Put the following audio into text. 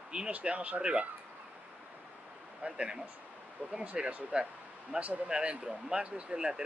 Y nos quedamos arriba. Mantenemos. Cogemos aire a soltar. Más abdomen adentro, más desde el lateral.